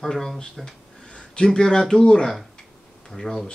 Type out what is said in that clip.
Пожалуйста. Температура? Пожалуйста.